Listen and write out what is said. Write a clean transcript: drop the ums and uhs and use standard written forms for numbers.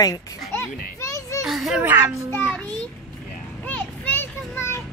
Drink. It fizzes too much, Daddy. Yeah. It fizzes my.